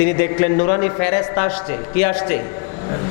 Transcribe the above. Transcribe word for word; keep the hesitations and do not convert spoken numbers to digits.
তিনি দেখলেন নুরানি ফেরেশতা আসছে। কি আসছে?